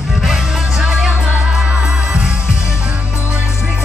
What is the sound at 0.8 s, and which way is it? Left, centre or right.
Music, centre.